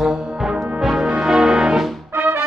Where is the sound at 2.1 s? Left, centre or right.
Right.